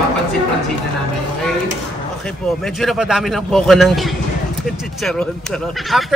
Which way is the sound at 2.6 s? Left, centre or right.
Centre.